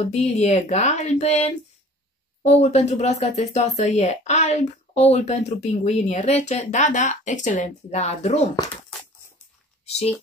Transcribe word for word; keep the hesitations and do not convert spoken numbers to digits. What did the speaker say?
E galben, oul pentru broasca țestoasă e alb, oul pentru pinguin e rece. Da, da, excelent, la drum! Și